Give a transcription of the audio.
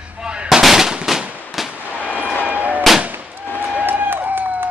Fire.